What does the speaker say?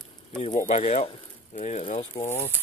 You need to walk back out? There ain't nothing else going on?